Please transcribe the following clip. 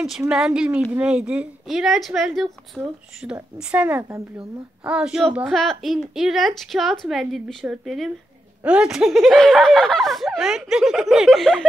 Mendil miydi neydi? İğrenç mendil kutusu. Şurada. Sen nereden biliyorsun lan? Ha şurada. Yok, iğrenç kağıt mendilmiş öğretmenim. Öğretmenim. Öğretmenim.